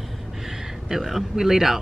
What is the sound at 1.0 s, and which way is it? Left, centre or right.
Speech, centre.